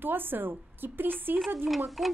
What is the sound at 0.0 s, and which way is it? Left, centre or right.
A woman's voice, right.